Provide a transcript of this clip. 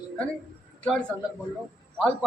కానీ ఇట్లాంటి సందర్భంలో ఆల్.